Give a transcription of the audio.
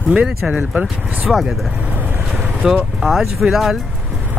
मेरे चैनल पर स्वागत है। तो आज फ़िलहाल